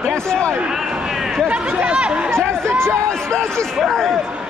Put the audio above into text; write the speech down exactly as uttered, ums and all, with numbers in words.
Yes, swipe. Chest to chest. Chest to chest, smash his face.